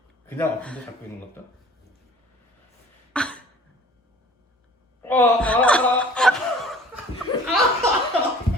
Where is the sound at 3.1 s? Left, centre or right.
Centre.